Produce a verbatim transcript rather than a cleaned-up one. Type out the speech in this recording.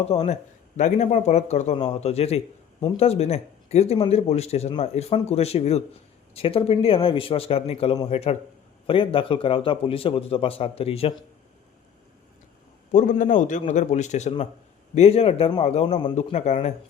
હતો અને દાગીના પણ પરત કરતો ન હતો. જેથી મુમતાઝબેને કીર્તિ મંદિર પોલીસ સ્ટેશનમાં ઇરફાન કુરેશી વિરુદ્ધ છેતરપિંડી અને વિશ્વાસઘાતની કલમો હેઠળ ફરિયાદ દાખલ કરાવતા પોલીસે વધુ તપાસ હાથ ધરી છે. પોરબંદરના ઉદ્યોગનગર પોલીસ સ્ટેશનમાં બે હજાર અઢારમાં અગાઉના મનદુખના કારણે.